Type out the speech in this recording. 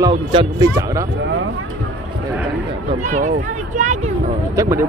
Lâu thì trên cũng đi chợ đó. Đây bán tôm khô. Chắc mình đi.